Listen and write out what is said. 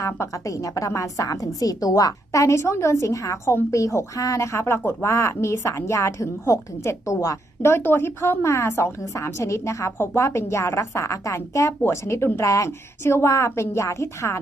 ามปกติเนี่ยประมาณ 3-4 ตัว แต่ในช่วงเดือนสิงหาคมปี 65 นะคะ ปรากฏว่ามีสารยาถึง 6-7 ตัว โดยตัวที่เพิ่มมา 2-3 ชนิดนะคะ พบว่าเป็นยารักษาอาการแก้ปวดชนิดรุนแรง เชื่อว่าเป็นยาที่ทาน